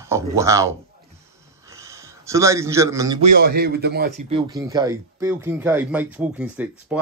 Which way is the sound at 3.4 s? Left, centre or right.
Right.